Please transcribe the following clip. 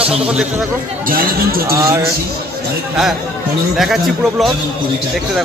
ততক্ষণ দেখতে থাকো। আর হ্যাঁ, দেখাচ্ছি পুরো ব্লগ, দেখতে থাকো।